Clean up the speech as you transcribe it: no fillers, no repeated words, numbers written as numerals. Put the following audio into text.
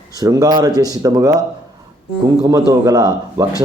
శృంగార చేష్టితముగా కుంకుమతో గల వక్ష.